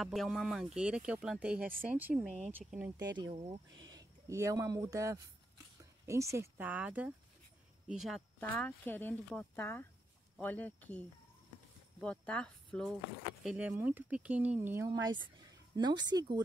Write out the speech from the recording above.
É uma mangueira que eu plantei recentemente aqui no interior e é uma muda enxertada e já tá querendo botar, olha aqui, botar flor. Ele é muito pequenininho, mas não segura.